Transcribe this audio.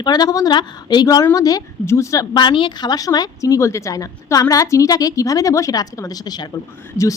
এরপরে দেখো বন্ধুরা, এই গরমের মধ্যে জুস বানিয়ে খাওয়ার সময় চিনি গলতে চায় না, তো আমরা চিনিটাকে কিভাবে দেবো সেটা আজকে তোমাদের সাথে শেয়ার করবো। জুস।